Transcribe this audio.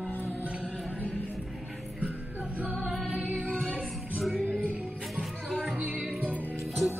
The highest trees are here.